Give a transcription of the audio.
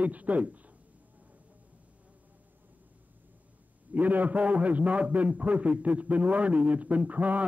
States. NFO has not been perfect. It's been learning. It's been trying.